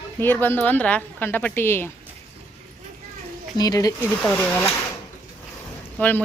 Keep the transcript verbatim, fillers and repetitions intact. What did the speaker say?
ನೀರು ಬಂದು ಅಂದ್ರೆ ಕಂಡಪಟ್ಟಿ ನೀರು ಹಿಡಿ ಹಿಡಿತಾವ್ರಿ ಇವೆಲ್ಲ. ಒಳ್ಳೆ.